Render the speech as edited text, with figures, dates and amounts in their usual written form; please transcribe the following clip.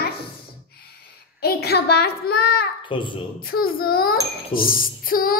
Kabartma tozu, tuzu, tuz.